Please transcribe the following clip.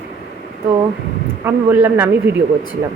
তো আমি বললাম না, আমি ভিডিও করছিলাম।